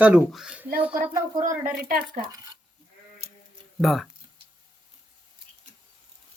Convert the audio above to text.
चालू. लवकरात लवकर ऑर्डर टाका. बा.